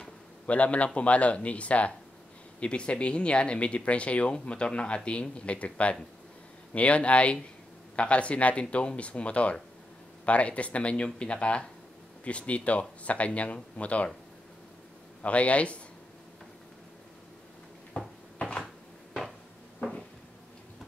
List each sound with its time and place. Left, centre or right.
0.5 s speech: left
15.2 s speech: left
17.9 s cupboard open or close: centre